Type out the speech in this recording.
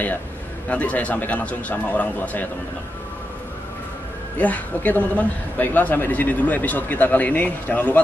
Nanti saya sampaikan langsung sama orang tua saya, teman-teman. Ya, oke teman-teman. Baiklah, sampai di sini dulu episode kita kali ini. Jangan lupa.